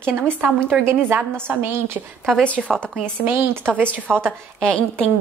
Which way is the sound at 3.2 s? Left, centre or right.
Right.